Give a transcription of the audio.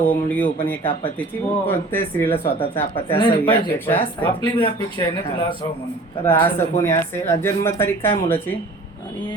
हो, मुलगी हो, पण एक अपत्याची हो. प्रत्येक स्त्रीला स्वतःचा अपत्य नाही, असावी ही अपेक्षा पाहिजे पाहिजे. असते. आपली बी अपेक्षा आहे ना तिला असावं म्हणून. तर असं कोणी असेल, जन्मतारीख काय मुलाची? आणि.